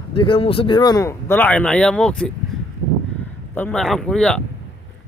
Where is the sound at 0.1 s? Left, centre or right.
Left; by 2.3 s centre.